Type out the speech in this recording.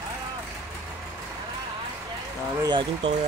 Rồi bây giờ chúng tôi.